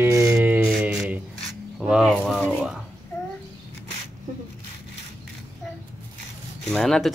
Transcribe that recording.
Wow, wow, wow. Gimana tuh?